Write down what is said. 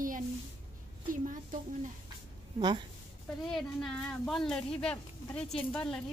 ອັນຫິມະຕົກນັ້ນນະ. ມາ ປະເທດຫັ້ນນະ ບ່ອນເລີທີ່ແບບ ປະເທດຈີນບ່ອນເລີທີ່